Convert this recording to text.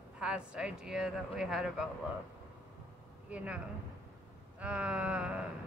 past idea that we had about love, you know.